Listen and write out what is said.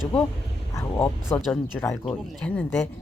아우 없어진 줄 알고 이렇게 했는데.